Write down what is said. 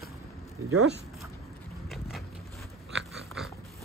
Идешь?